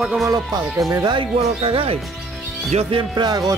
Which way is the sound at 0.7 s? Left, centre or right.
Right.